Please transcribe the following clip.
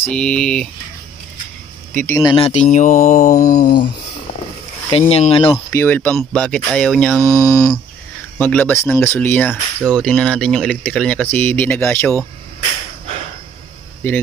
Titingnan natin yung kanyang fuel pump, bakit ayaw niyang maglabas ng gasolina. So tingnan natin yung electrical niya kasi di nagasya oh. Di.